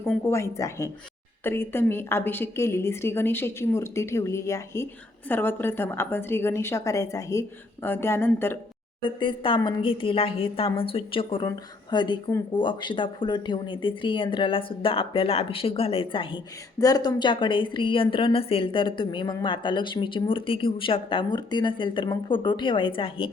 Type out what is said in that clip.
कुंकू व्हायचं आहे. तर इथं मी अभिषेक केलेली श्री गणेशाची मूर्ती ठेवलेली आहे. सर्वात प्रथम आपण श्री गणेशा करायचा आहे. त्यानंतर तेच तामण घेतलेलं आहे. तामण स्वच्छ करून हळदी कुंकू अक्षदा फुलं ठेवून येते श्रीयंत्राला सुद्धा आपल्याला अभिषेक घालायचा आहे. जर तुमच्याकडे श्रीयंत्र नसेल तर तुम्ही मग माता लक्ष्मीची मूर्ती घेऊ शकता. मूर्ती नसेल तर मग फोटो ठेवायचा आहे.